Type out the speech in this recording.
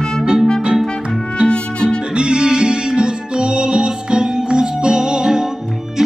Venimos todos con gusto.